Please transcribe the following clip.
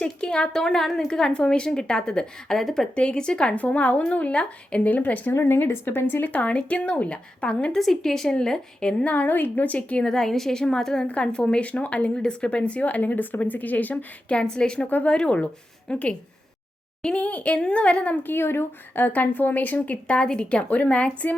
Check ചെയ്യാത്തതുകൊണ്ടാണ് നിങ്ങൾക്ക് confirmation കിട്ടാത്തത്. അതായത് പ്രത്യേകിച്ച് കൺഫേം ആവുന്നുമില്ല, എന്തെങ്കിലും പ്രശ്നങ്ങളുണ്ടെങ്കിൽ ഡിസ്ക്രിപ്പൻസിയിൽ കാണിക്കുന്നുമില്ല. അപ്പം അങ്ങനത്തെ സിറ്റുവേഷനിൽ എന്നാണോ ഇഗ്നോ ചെക്ക് ചെയ്യുന്നത് അതിന് ശേഷം മാത്രമേ നിങ്ങൾക്ക് കൺഫർമേഷനോ അല്ലെങ്കിൽ ഡിസ്ക്രിപ്പൻസിയോ അല്ലെങ്കിൽ ഡിസ്ക്രിപ്പൻസിക്ക് ശേഷം ക്യാൻസലേഷനോ ഒക്കെ വരുള്ളൂ. ഓക്കെ, ഇനി എന്ന് വരെ നമുക്ക് ഈ ഒരു കൺഫർമേഷൻ കിട്ടാതിരിക്കാം, ഒരു മാക്സിമം.